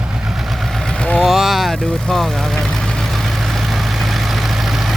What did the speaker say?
โอ้ดูท่อครับ